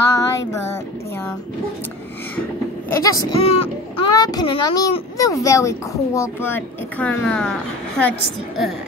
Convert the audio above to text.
But yeah. It just, in my opinion, I mean, they're very cool, but it kind of hurts the earth.